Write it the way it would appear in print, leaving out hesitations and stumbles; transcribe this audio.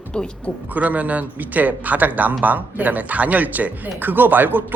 또 있고. 그러면은 밑에 바닥 난방, 네. 그다음에 단열재 네. 그거 말고.